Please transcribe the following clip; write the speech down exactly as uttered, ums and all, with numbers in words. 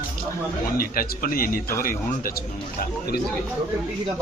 உன்னை டச் பண்ணி என்னை தவிர எவனும் டச் பண்ண மாட்டான், புரிஞ்சுக்க.